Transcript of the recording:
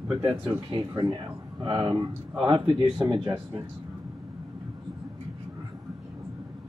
But that's okay for now. I'll have to do some adjustments.